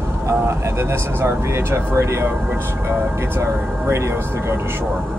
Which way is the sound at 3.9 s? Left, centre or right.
Right.